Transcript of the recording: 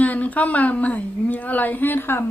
งานเข้ามาใหม่ มีอะไรให้ทำ